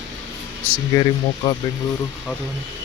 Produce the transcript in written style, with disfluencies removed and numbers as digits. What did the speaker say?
Sringeri, Moka, Bengaluru, Adoni.